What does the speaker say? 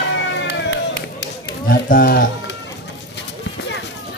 Nyata.